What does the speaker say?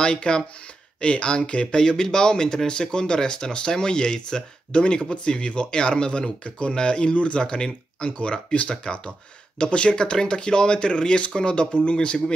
Majka e anche Pello Bilbao, mentre nel secondo restano Simon Yates, Domenico Pozzovivo e Harm Vanhoucke, con Ilnur Zakarin ancora più staccato. Dopo circa 30 km riescono, dopo un lungo inseguimento,